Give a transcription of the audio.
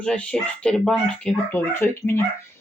Вже ще 4 баночки готові. Чоловік мені.